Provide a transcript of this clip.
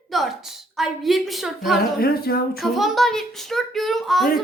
4. Ay 74 pardon. Ya, evet ya. Kafamdan 74 diyorum, ağzım.